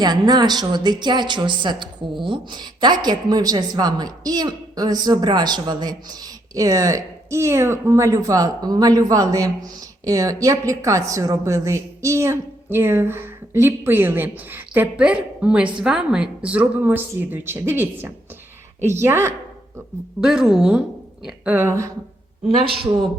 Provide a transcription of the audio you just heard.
Нашого дитячого садку, так як ми вже з вами і зображували, і малювали, і аплікацію робили, і ліпили. Тепер ми з вами зробимо слідуюче. Дивіться, я беру нашу